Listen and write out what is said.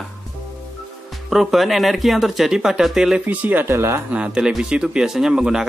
Perubahan energi yang terjadi pada televisi adalah, nah televisi itu biasanya menggunakan